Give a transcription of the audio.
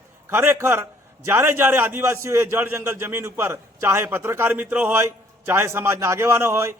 ખરેખર જ્યારે જ્યારે આદિવાસીઓએ જળ જંગલ જમીન ઉપર, ચાહે પત્રકાર મિત્રો હોય, ચાહે સમાજના આગેવાનો હોય.